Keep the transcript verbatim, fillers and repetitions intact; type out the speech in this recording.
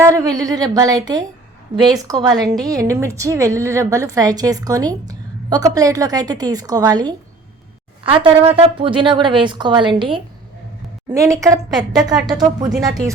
ఆరు వెల్లుల్లి రెబ్బలు అయితే వేసుకోవాలండి. ఎండుమిర్చి, వెల్లుల్లి రెబ్బలు ఫ్రై చేసుకొని ఒక ప్లేట్లోకి అయితే తీసుకోవాలి. ఆ తర్వాత పుదీనా కూడా వేసుకోవాలండి. నేను ఇక్కడ పెద్ద కట్టతో పుదీనా తీసుకు.